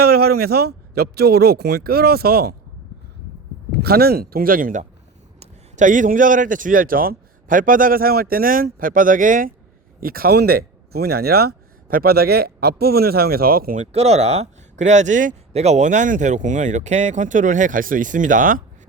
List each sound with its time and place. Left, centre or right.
0.0 s speech: right
3.8 s speech: right